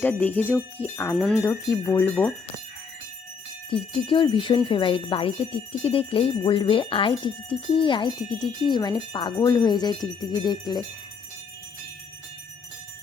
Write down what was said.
এটা দেখে যে কি আনন্দ, কি বলবো। টিকটিকি ওর ভীষণ ফেভারিট। বাড়িতে টিকটিকি দেখলেই বলবে আয় টিকটিকি, আয় টিকিটিকি, মানে পাগল হয়ে যায় টিকটিকি দেখলে।